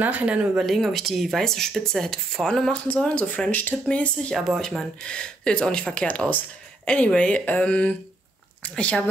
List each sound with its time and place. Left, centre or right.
0.0 s speech: right
0.7 s speech: centre
2.7 s speech: left
4.6 s speech: centre; by 9.1 s left